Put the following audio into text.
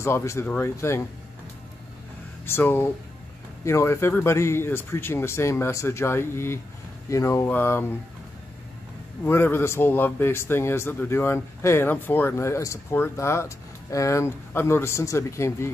Obviously the right thing. So, you know, if everybody is preaching the same message, i.e., you know, whatever this whole love-based thing is that they're doing, hey, and I'm for it and I support that. And I've noticed since I became vegan,